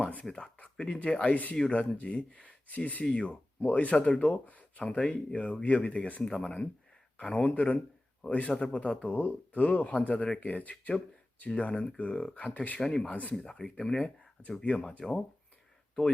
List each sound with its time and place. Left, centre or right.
0.0 s a sound: left
0.3 s speech: left
1.3 s speech: left
6.2 s speech: centre